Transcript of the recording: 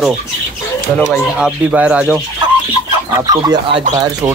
चलो भाई आप भी बाहर आ जाओ, आपको भी आज बाहर छोड़।